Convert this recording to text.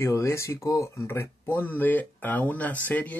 Geodésico responde a una serie.